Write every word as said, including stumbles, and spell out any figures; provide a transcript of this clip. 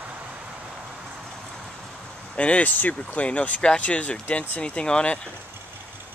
And it is super clean, no scratches or dents, anything on it.